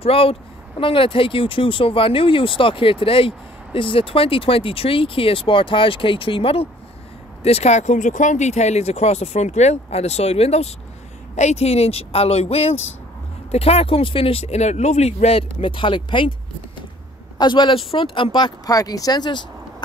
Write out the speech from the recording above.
Road, and I'm going to take you through some of our new used stock here today. This is a 2023 Kia Sportage K3 model. This car comes with chrome detailings across the front grille and the side windows, 18-inch alloy wheels. The car comes finished in a lovely red metallic paint, as well as front and back parking sensors.